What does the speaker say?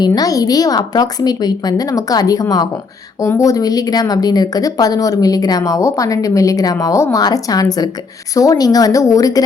அப்படின்னா இதே approximate wait வந்து நமக்கு அதிகமாகும். 9 மில்லிகிராம் அப்படின்னு இருக்குது 11 மில்லிகிராமாவோ 12 மில்லிகிராமாவோ மாற சான்ஸ் இருக்குது. ஸோ நீங்கள் வந்து 1 கிராம்.